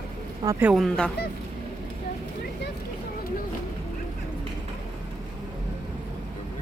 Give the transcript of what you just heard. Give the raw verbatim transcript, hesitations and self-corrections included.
아, 배 온다.